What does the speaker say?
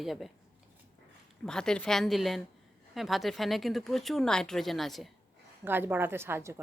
যাবে। ভাতের ফ্যান দিলেন, হ্যাঁ, ভাতের ফ্যানে কিন্তু প্রচুর নাইট্রোজেন আছে, গাছ বাড়াতে সাহায্য করে।